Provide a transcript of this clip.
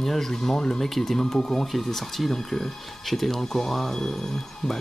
Je lui demande, le mec il était même pas au courant qu'il était sorti, donc j'étais dans le Cora.